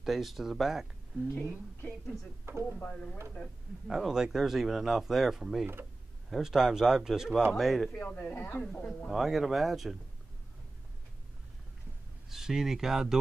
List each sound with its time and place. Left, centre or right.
0.0 s speech: centre
1.3 s speech: left
2.5 s speech: right
2.8 s speech: centre
3.8 s speech: centre
8.0 s speech: centre
8.4 s speech: left
8.6 s speech: centre
12.3 s speech: centre